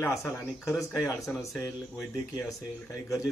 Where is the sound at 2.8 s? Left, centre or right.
Left.